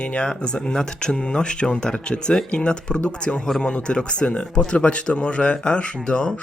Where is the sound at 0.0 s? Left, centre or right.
Left.